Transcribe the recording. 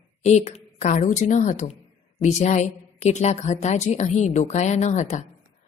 એક કાળું જ ન હતો, બીજાએ કેટલાક હતા જે અહીં ડોકાયા ન હતા.